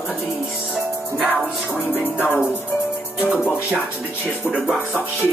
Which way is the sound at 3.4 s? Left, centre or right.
Centre.